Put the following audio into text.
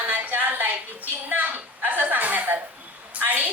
लायकीची नाही असं सांगण्यात आलं. आणि